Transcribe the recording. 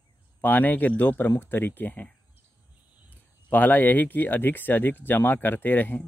पाने के दो प्रमुख तरीके हैं। पहला यही कि अधिक से अधिक जमा करते रहें।